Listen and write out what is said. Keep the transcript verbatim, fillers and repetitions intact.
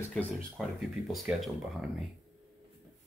Just 'cause there's quite a few people scheduled behind me.